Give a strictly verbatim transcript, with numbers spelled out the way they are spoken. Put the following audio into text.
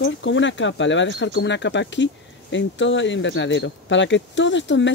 Como una capa, le va a dejar como una capa aquí en todo el invernadero, para que todos estos meses